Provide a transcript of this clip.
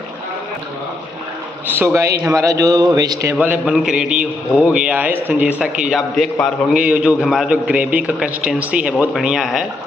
So guys, हमारा जो vegetable है बन के रेडी हो गया है। जैसा कि आप देख पा रहे होंगे, ये जो हमारा जो ग्रेवी का कंसिस्टेंसी है बहुत बढ़िया है।